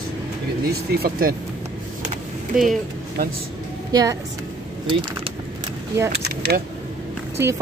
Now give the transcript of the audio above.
You getting these 3 for 10? Babe. Mince. Yes. 3. Yes. Yeah. 3.